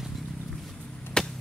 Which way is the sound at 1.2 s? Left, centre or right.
Centre.